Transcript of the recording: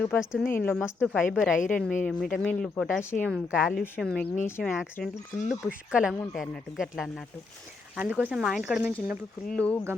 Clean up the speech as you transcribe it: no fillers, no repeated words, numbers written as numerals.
వస్తుంది. ఇందులో మస్తు ఫైబర్, ఐరన్, విటమిన్లు, potassium, calcium, magnesium, యాక్సిడెంట్లు ఫుల్ పుష్కలంగా ఉంటాయి అన్నట్టు గట్ల అన్నట్టు. అందుకోసం మా ఇంటికాడ మేము చిన్నప్పుడు ఫుల్.